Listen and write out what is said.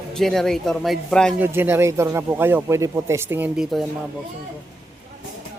Generator. May brand new generator na po kayo. Pwede po testingin dito yan, mga bossing ko.